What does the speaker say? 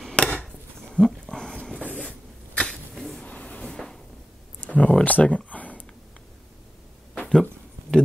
Oh, wait a second. Yep, did.